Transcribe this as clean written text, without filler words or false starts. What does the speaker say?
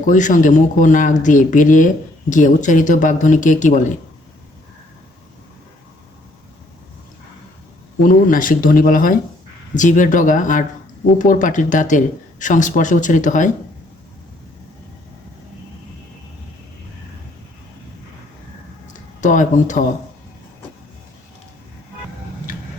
একই সঙ্গে মুখ ও নাক দিয়ে বেরিয়ে গিয়ে উচ্চারিত বাগধ্বনিকে কি বলে? অনুনাসিক ধ্বনি বলা হয়। জিভের ডগা আর উপর পাটির দাঁতের সংস্পর্শে উচ্চারিত হয়। ত এবং থ।